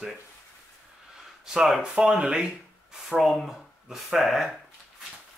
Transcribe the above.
It. So finally, from the fair,